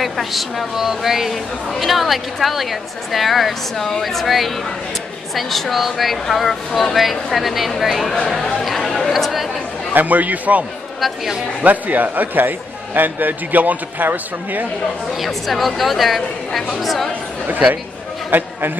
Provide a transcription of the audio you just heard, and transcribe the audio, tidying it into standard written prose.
Very fashionable, very, you know, like Italians as they are, so it's very sensual, very powerful, very feminine, very, yeah, that's what I think. And where are you from? Latvia. Latvia, okay. And do you go on to Paris from here? Yes, I will go there. I hope so. Okay. Maybe. And